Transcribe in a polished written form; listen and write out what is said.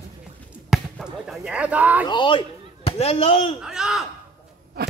Trời ơi trời nhẹ thôi. Rồi, lên lưng.